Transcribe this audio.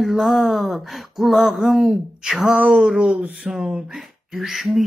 Lal, qulağım kar olsun. Düşməyim.